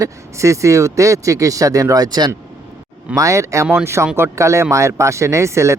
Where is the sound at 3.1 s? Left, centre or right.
Right.